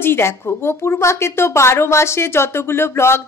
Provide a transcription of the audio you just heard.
দেখো গোপুর মাকে তো 12 মাসে যতগুলো ব্লগ।